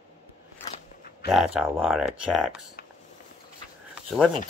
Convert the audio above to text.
That's a lot of checks. So let me